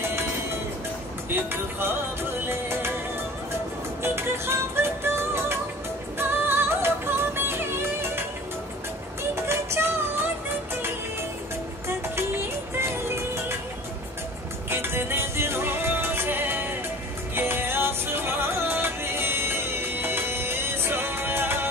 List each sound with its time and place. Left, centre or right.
1.3 s speech: right
2.4 s music: right
4.0 s music: right
9.3 s music: right
14.7 s music: right